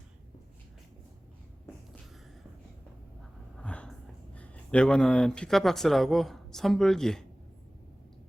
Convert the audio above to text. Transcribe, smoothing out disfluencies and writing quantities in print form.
이거는 피카박스라고 선불기.